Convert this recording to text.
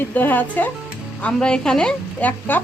সিদ্ধ হয়ে আছে। আমরা এখানে 1 কাপ